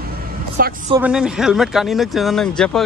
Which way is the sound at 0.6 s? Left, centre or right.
Right.